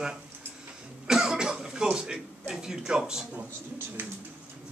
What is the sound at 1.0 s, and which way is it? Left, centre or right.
Cough, centre.